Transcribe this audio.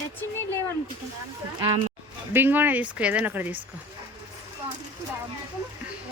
చిన్నవి లేవనుకుంటా. బింగోనే తీసుకో, ఏదైనా ఒకటి తీసుకో.